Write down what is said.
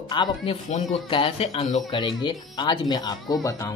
आप अपने फ़ोन को कैसे अनलॉक करेंगे आज मैं आपको बताऊं।